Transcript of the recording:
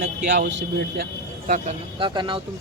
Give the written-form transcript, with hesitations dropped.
नक्की अवश्य भेट द्या काकांना. काका, नाव तुमचं?